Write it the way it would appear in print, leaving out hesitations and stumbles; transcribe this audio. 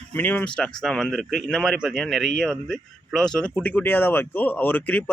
Minimum stocks தான் வந்திருக்கு. இந்த மாதிரி பார்த்தீங்கன்னா நிறைய வந்து ஃப்ளவர்ஸ் வந்து குட்டி குட்டியாக தான் வைக்கும். ஒரு க்ரீப்பர்.